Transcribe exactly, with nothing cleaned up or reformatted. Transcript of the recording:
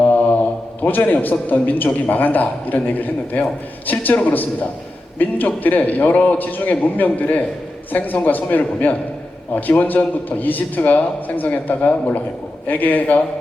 어, 도전이 없었던 민족이 망한다 이런 얘기를 했는데요. 실제로 그렇습니다. 민족들의 여러 지중해 문명들의 생성과 소멸을 보면 어, 기원전부터 이집트가 생성했다가 몰락했고 에게가.